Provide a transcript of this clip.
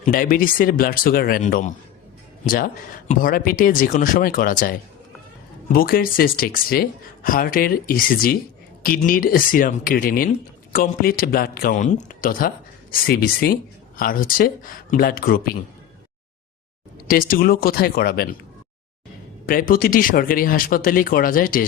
ডায়াবেটিসের blood sugar random, যা ভরা পেটে যে কোনো সময় করা যায়। বুকের চেস্ট এক্স-রে, হার্টের ইসিজি, কিডনির serum creatinine, complete blood count তথা সিবিসি, আর হচ্ছে ব্লাড গ্রুপিং। টেস্টগুলো কোথায় করাবেন? প্রায় প্রতিটি সরকারি হাসপাতালে করা যায়।